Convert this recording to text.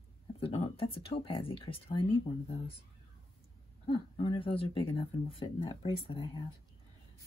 That's a Topazi crystal. I need one of those. Huh, I wonder if those are big enough and will fit in that bracelet I have.